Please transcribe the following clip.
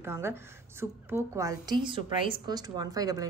இருக்காங்க. Super quality. So price cost 1599.